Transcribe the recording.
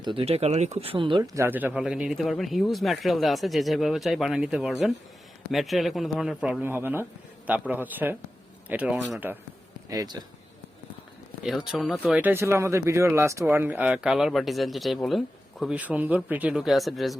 তো দুইটা কালারই খুব সুন্দর, যার যেটা ভালো লাগে নিয়ে নিতে পারবেন। হিউজ ম্যাটেরিয়াল দেওয়া আছে, যে যেভাবে চাই বানিয়ে নিতে পারবেন, ম্যাটেরিয়ালে কোনো ধরনের প্রবলেম হবে না। তারপরে হচ্ছে এটার ওড়নাটা, এই যে এ হচ্ছে ওড়না। তো এটাই ছিল আমাদের ভিডিওর last one colour বা ডিজাইন যেটাই বলেন, খুবই সুন্দর প্রিটি লুকে আছে ড্রেস।